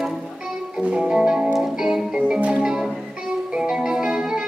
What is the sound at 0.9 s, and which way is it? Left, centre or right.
Music, centre.